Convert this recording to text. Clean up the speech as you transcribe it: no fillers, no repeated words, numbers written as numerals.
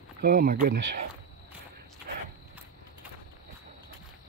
Oh my goodness.